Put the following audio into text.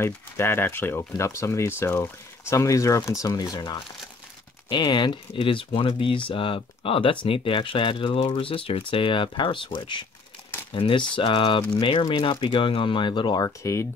My dad actually opened up some of these, so some of these are open, some of these are not. And it is one of these, oh, that's neat. They actually added a little resistor. It's a power switch. And this may or may not be going on my little arcade.